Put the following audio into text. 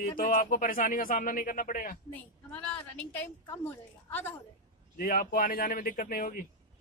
तो आपको परेशानी का सामना नहीं करना पड़ेगा? नहीं, हमारा रनिंग टाइम कम हो जाएगा, आधा हो जाएगा। जी, आपको आने जाने में दिक्कत नहीं होगी?